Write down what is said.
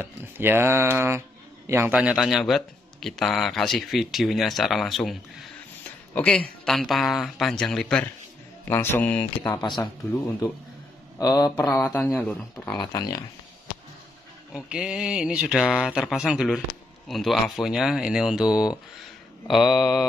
Ya, yang tanya-tanya buat kita kasih videonya secara langsung. Oke, tanpa panjang lebar, langsung kita pasang dulu untuk peralatannya lur, peralatannya. Oke, ini sudah terpasang dulur untuk AVO-nya. Ini untuk